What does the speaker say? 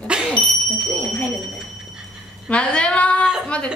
夏に入るんだよ。混ぜます。待って。